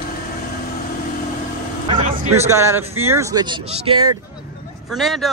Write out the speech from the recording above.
Bruce got out of fears, which scared Fernando.